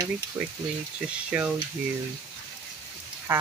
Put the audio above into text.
Very quickly to show you how.